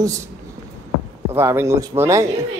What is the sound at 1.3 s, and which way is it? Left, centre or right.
Speech, centre.